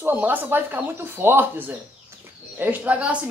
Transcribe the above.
Sua massa vai ficar muito forte, Zé. É estragar assim.